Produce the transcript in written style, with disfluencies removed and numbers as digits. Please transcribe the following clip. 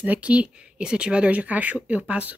Daqui, esse ativador de cacho, eu passo.